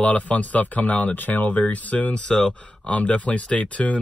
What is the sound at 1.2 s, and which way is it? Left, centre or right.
Speech, left.